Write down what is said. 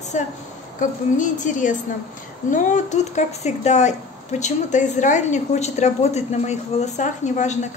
Как бы мне интересно. Но тут, как всегда, почему-то Израиль не хочет работать на моих волосах, неважно.